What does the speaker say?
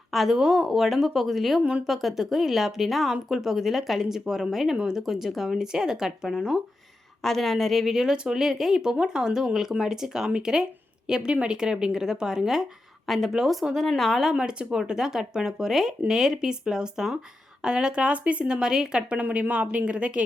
அதுவும் உடம்பு பகுதியிலையும் முன்பக்கத்துக்கும் இல்லை அப்படின்னா ஆம்கோல் பகுதியில் கழிஞ்சு போகிற மாதிரி நம்ம வந்து கொஞ்சம் கவனித்து அதை கட் பண்ணணும். அதை நான் நிறைய வீடியோவில் சொல்லியிருக்கேன். இப்போவும் நான் வந்து உங்களுக்கு மடித்து காமிக்கிறேன், எப்படி மடிக்கிறேன் அப்படிங்கிறத பாருங்கள். அந்த ப்ளவுஸ் வந்து நான் நாலாக மடித்து போட்டு தான் கட் பண்ண போகிறேன். நேர் பீஸ் ப்ளவுஸ் தான். அதனால் கிராஸ் பீஸ் இந்த மாதிரி கட் பண்ண முடியுமா அப்படிங்கிறத.